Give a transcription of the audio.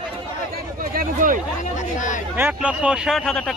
1,60,000 টাকা।